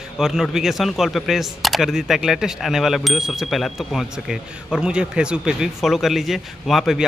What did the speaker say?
और notification call पे press कर दीजिए ताकि लेटेस्ट आने वाला वीडियो सबसे पहले आप तक पहुंच सके। और मुझे फेसबुक पेज भी फॉलो कर लीजिए, वहाँ पे भी।